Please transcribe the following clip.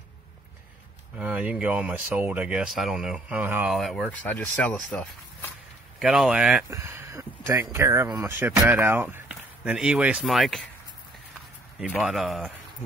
You can go on my sold, I guess. I don't know. I don't know how all that works. I just sell the stuff. Got all that taken care of. I'm gonna ship that out. Then E-Waste Mike, he bought a